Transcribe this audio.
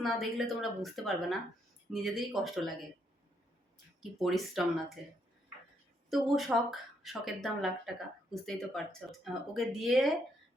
না দেখলে তোমরা বুঝতে পারবে না, নিজেদেরই কষ্ট লাগে কি পরিশ্রম নাচে। তবুও শখ, শখের দাম লাখ টাকা, বুঝতেই তো পারছো। ওকে দিয়ে।